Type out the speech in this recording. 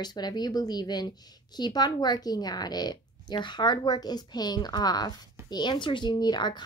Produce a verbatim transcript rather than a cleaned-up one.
Whatever you believe in, keep on working at it. Your hard work is paying off. The answers you need are